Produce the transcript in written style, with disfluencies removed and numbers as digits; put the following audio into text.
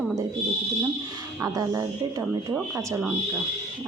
তোমাদেরকে দেখিয়ে দিলাম। আদা লাগবে, টমেটো, কাঁচা লঙ্কা।